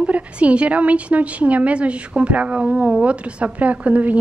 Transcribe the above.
Sim, geralmente não tinha mesmo, a gente comprava um ou outro só pra quando vinha.